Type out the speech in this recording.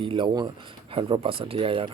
လုံးဝ100%တရားရ။